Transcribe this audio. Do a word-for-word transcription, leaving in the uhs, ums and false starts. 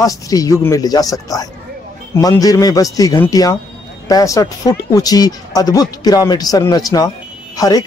शास्त्रीय युग में ले जा सकता है। मंदिर में बजती घंटियां, पैंसठ फुट ऊंची अद्भुत पिरामिड संरचना हर एक।